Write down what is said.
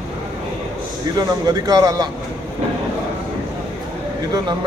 ಇದು ನಮ್ಗೆ ಅಧಿಕಾರ ಅಲ್ಲ, ಇದು ನಮ್ಮ.